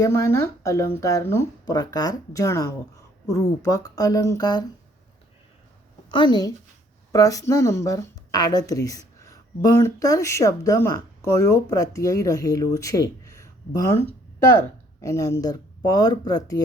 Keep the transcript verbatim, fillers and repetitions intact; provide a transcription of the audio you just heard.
કાવ્યમાંના અલંકારનો પ્રકાર જણાવો. રૂપક અલંકાર. અને પ્રશ્ન નંબર આડત્રીસ, ભણતર શબ્દમાં કયો પ્રત્યય રહેલો છે? ભણતર, એના અંદર પર પ્રત્યય.